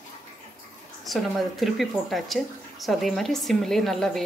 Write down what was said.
So நம்ம அதை திருப்பி போட்டாச்சு. ஸோ அதே மாதிரி சிம்மிலே நல்லா.